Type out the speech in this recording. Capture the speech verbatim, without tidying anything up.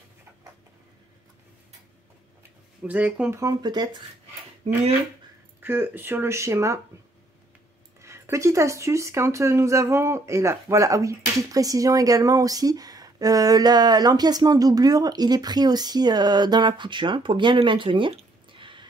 Vous allez comprendre peut-être mieux que sur le schéma. Petite astuce, quand nous avons, et là, voilà, ah oui, petite précision également aussi, euh, l'empiècement doublure, il est pris aussi euh, dans la couture, hein, pour bien le maintenir.